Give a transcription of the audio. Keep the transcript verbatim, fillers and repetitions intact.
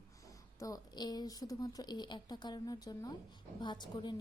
তো এ শুধুমাত্র এই একটা কারণের জন্য ভাঁজ করে।